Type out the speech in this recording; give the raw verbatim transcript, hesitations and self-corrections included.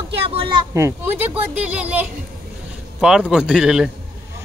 क्या बोला? मुझे गोदी ले ले। पार्थ गोदी ले ले।